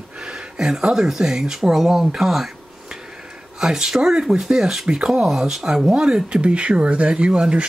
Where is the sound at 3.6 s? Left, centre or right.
Centre.